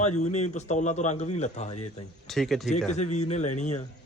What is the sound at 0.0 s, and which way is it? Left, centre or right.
A man's voice, left.